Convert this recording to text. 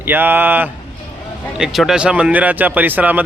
या एक छोट्याशा मंदिराच्या परिसरामध्ये.